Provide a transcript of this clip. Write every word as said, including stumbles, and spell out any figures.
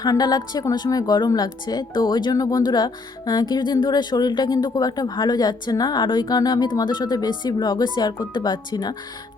ঠান্ডা লাগছে, কোনো সময় গরম লাগছে। তো ওই জন্য বন্ধুরা কিছুদিন ধরে শরীরটা কিন্তু খুব একটা ভালো যাচ্ছে না, আর ওই কারণে আমি তোমাদের সাথে বেশি ব্লগও শেয়ার করতে পারছি না।